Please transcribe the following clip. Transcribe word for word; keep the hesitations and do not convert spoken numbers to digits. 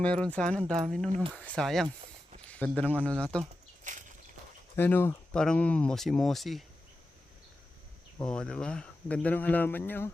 Meron sana, ang dami nun, oh. Sayang. Ganda ng ano na to. Ano, parang mosi-mosi. Oh, diba? Ganda ng halaman niya, oh.